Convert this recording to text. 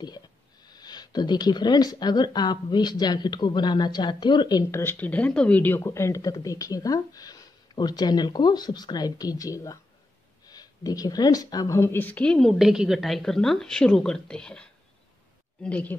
है। तो देखिए फ्रेंड्स, अगर आप भी इस जैकेट को बनाना चाहते हो और इंटरेस्टेड हैं तो वीडियो को एंड तक देखिएगा और चैनल को सब्सक्राइब कीजिएगा। देखिए फ्रेंड्स, अब हम इसके मुड्ढे की कटाई करना शुरू करते हैं। देखिए।